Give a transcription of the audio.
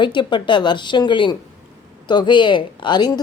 குறைக்கப்பட்ட வருஷங்களின் தொகையை அறிந்து.